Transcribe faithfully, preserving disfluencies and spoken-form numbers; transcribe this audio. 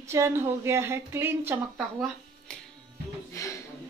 Kitchen हो गया है क्लीन, चमकता हुआ।